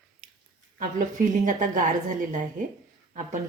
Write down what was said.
आपलं फिलिंग आता गार झालेलं आहे. आपण.